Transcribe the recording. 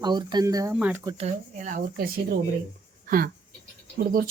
ಅವ್ರು ತಂದು ಮಾಡಿಕೊಟ್ಟು ಎಲ್ಲ ಅವ್ರು ಕಳ್ಸಿದ್ರು ಒಬ್ರಿಗೆ. ಹಾಂ, ಹುಡುಗರು.